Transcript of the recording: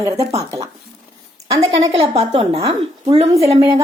பார்க்கலாம். அந்த கணக்குல பார்த்தோம்னா புல்லும் சிலம்பினகான்.